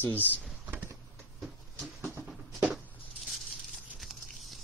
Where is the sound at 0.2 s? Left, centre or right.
Left.